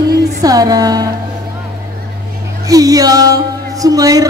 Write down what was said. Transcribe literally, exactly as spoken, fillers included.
Sengsara. Ia sungai.